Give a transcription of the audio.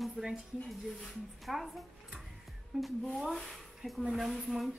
Durante 15 dias aqui nessa casa. Muito boa, recomendamos muito.